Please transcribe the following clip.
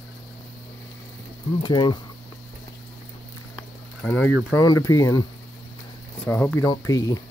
Okay. I know you're prone to peeing, so I hope you don't pee.